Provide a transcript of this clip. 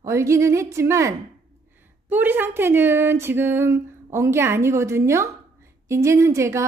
얼기는 했지만 뿌리 상태는 지금 언 게 아니거든요. 이제는 제가